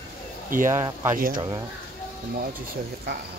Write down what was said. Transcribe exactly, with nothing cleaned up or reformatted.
Ia cái gì trở. Mà chỉ sợ cái cá.